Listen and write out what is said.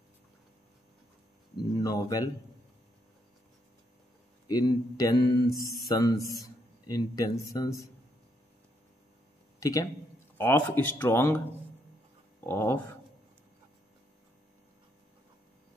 Noble intentions, ठीक है, of strong, of।